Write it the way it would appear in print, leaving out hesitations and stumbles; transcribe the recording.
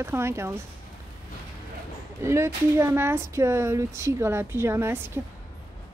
95. Le pyjamasque, le tigre, la pyjamasque.